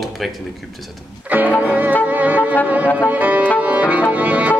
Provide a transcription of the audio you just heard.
Project in de cube te zetten.